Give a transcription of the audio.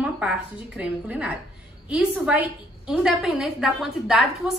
Uma parte de creme culinário. Isso vai independente da quantidade que você